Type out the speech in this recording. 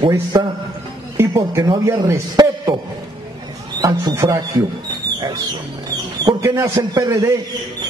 Encuesta y porque no había respeto al sufragio. ¿Por qué nace el PRD?